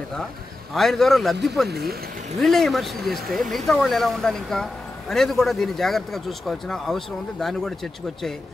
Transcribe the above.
ఆయన ద్వారా లబ్ధి పొంది వీళ్ళే విమర్శలు చేస్తే మిగతా వాళ్ళు ఎలా ఉండాలి ఇంకా అనేది కూడా దీన్ని జాగ్రత్తగా చూసుకోవాల్సిన అవసరం ఉంది. దాన్ని కూడా చర్చకు వచ్చే.